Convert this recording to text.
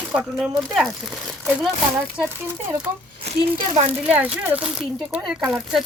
কটনের মধ্যে আছে। এগুলোর কালার চার্ট কিন্তু এরকম তিনটের বান্ডিলে আসবে, এরকম তিনটে করে কালার চার্ট।